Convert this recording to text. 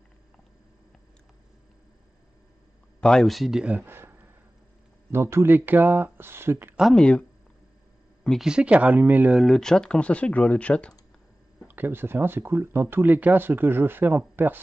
Pareil aussi, dans tous les cas, ce... Ah, mais qui c'est qui a rallumé le chat? Comment ça se fait que je vois le chat? Ok, ça fait rien, c'est cool. Dans tous les cas, ce que je fais en